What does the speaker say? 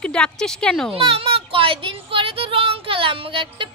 ডাকছিস কেন? মামা, কয়দিন পরে তো রং খেলা, আমাকে একটা।